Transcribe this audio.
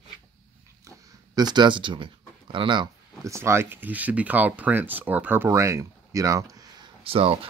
This does it to me. I don't know. It's like he should be called Prince or Purple Rain, you know? So